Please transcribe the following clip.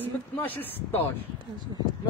من 12 ل 16.